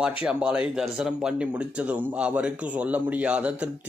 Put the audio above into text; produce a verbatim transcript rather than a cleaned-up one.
காமாட்சி அம்பாளை தரிசனம் பண்ணி முடித்ததும் அவருக்கு சொல்ல முடியாத திருப்தி.